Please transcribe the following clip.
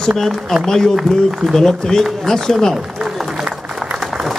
Klassement am Maillot bleu vun der Loterie Nationale.